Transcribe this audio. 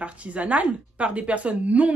Artisanale par des personnes non